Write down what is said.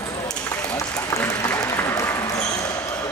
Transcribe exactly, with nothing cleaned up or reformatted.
我打的。